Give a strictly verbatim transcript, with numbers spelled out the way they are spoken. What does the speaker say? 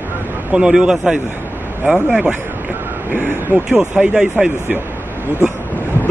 この両側サイズ。やばくないこれ。もう今日最大サイズですよ。もうど、